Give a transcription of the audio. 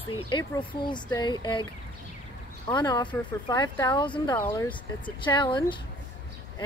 The April Fool's Day egg on offer for $5,000. It's a challenge.